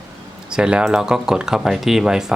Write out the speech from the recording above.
เสร็จแล้วเราก็กดเข้าไปที่ Wi-Fi.